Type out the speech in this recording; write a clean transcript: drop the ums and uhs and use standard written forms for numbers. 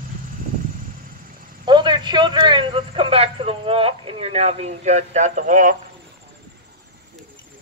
Older children, let's come back to the walk, and you're now being judged at the walk.